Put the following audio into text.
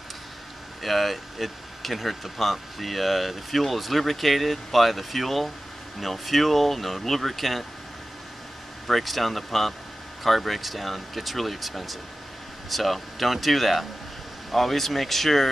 It can hurt the pump. The fuel is lubricated by the fuel. No fuel, no lubricant. Breaks down the pump, car breaks down, gets really expensive. So don't do that. Always make sure.